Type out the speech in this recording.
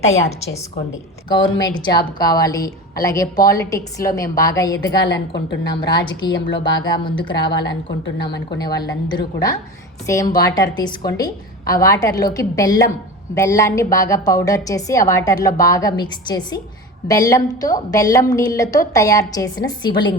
తయారు చేసుకోండి. Government job కావాలి, అలాగే పాలిటిక్స్లో మేము బాగా ఎదగాలనుకుంటున్నాం, రాజకీయంలో బాగా ముందుకు రావాలనుకుంటున్నాం అనుకునే వాళ్ళందరూ కూడా సేమ్ వాటర్ తీసుకోండి. ఆ వాటర్లోకి బెల్లాన్ని బాగా పౌడర్ చేసి ఆ వాటర్లో బాగా మిక్స్ చేసి బెల్లం నీళ్ళతో తయారు చేసిన శివలింగం.